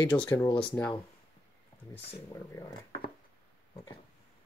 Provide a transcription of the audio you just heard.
Angels can rule us now. Let me see where we are. Okay.